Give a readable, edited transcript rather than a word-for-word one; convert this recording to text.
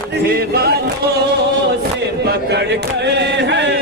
वालों से पकड़ कर।